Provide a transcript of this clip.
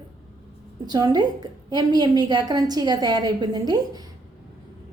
చూడండి, ఎమ్మి ఎమ్మిగా క్రంచీగా తయారైపోయిందండి.